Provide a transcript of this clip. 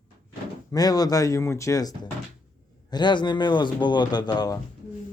Мило дай йому чисте. Грязне мило з болота дала.